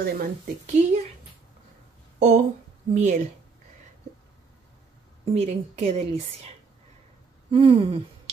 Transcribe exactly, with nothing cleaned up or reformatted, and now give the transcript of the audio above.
De mantequilla o miel. Miren qué delicia. Mm.